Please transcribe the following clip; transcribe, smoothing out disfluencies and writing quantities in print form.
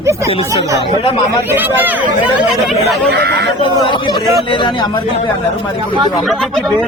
తెలుస్తుంది. మేడం, అమర్దీప్ గారికి బ్రెయిన్ లేదని అమర్దీప్ అన్నారు. మరి ఇప్పుడు అమర్దీప్.